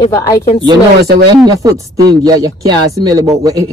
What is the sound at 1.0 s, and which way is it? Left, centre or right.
Speech, right.